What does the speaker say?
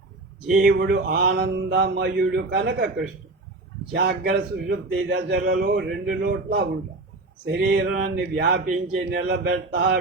జీవుడు ఆనందమయుడు కనుక కృష్ణుడు జాగ్రత్త సుషుప్తి దశలలో రెండు లోట్లా ఉంటాడు. శరీరాన్ని వ్యాపించి నిలబెడతాడు.